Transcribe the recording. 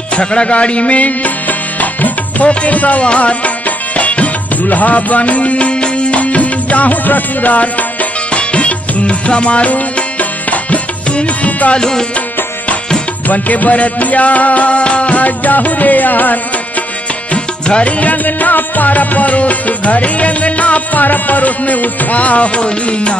छकड़ा गाड़ी में होके सवार, दुल्हा बन जाहूं ससुरार। सुन समारू सुन सुकालू, बन के बरतिया जाहू रे यार। घरी अंगना पारा परोस, घरी अंगना पारा परोस में उठा होई ना।